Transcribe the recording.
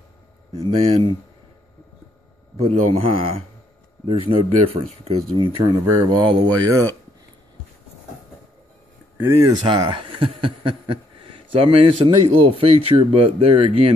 and then put it on high, there's no difference, because when you turn the variable all the way up, it is high. So, I mean, it's a neat little feature, but there again,